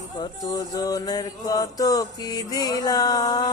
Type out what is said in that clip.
কত জনের কত কি দিলাম।